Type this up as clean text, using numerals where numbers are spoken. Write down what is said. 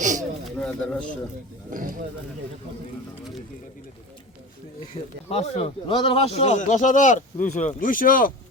9500, 10,000, 200, 200।